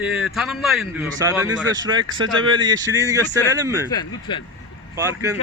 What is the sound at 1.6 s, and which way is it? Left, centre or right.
Speech, right.